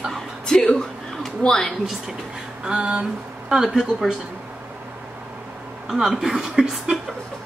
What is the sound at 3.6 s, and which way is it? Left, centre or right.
Speech, centre.